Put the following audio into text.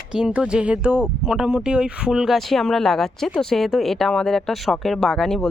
কিন্তু যেহেতু মোটামুটি ওই ফুল গাছই আমরা লাগাচ্ছি, তো সেহেতু এটা আমাদের একটা শখের বাগানই।